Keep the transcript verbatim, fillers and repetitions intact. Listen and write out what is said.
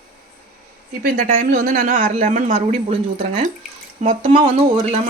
இப்போ இந்த டைமில் வந்து நான் அரை லெமன் மறுபடியும் புழிஞ்சு ஊற்றுறேங்க. மொத்தமாக வந்து ஒரு லெமன்.